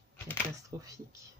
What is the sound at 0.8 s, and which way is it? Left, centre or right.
Speech, centre.